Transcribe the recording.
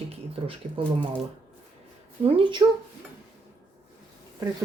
І трошки поламала. Ну нічого.